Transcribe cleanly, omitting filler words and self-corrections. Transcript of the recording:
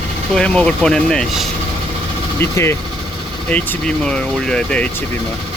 또 해먹을 뻔했네. 씨. 밑에 H빔을 올려야 돼. H빔을.